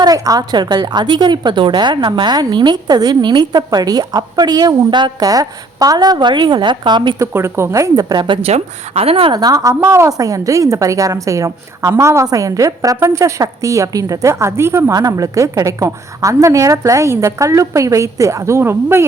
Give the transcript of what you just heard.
ஆற்றல்கள் அதிகரிப்பதோட நம்ம நினைத்தது நினைத்தபடி அப்படியே உண்டாக்க பல வழிகளை காமித்து கொடுக்குங்க இந்த பிரபஞ்சம். அதனால தான் அமாவாசை அன்று இந்த பரிகாரம் செய்கிறோம். அமாவாசை அன்று பிரபஞ்ச சக்தி அப்படின்றது அதிகமாக நம்மளுக்கு கிடைக்கும். அந்த நேரத்தில் இந்த கல்லுப்பை வைத்து, அதுவும் ரொம்ப